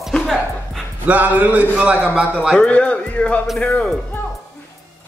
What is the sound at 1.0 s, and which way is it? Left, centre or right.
A man's voice, centre.